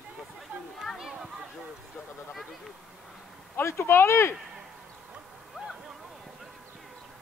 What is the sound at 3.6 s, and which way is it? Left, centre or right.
Speech, left.